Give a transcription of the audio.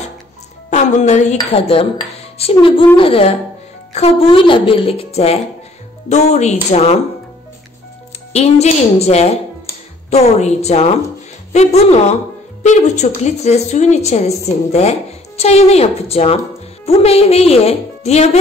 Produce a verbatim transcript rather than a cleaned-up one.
Ben bunları yıkadım. Şimdi bunları kabuğuyla birlikte doğrayacağım. İnce ince doğrayacağım ve bunu bir buçuk litre suyun içerisinde çayını yapacağım. Bu meyveyi diyabet